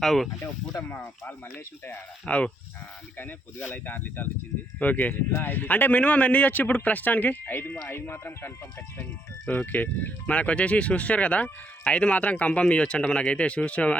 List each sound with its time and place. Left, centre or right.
0.0 s speech: centre
0.4 s speech: left
0.9 s speech: left
3.7 s speech: left
9.5 s speech: left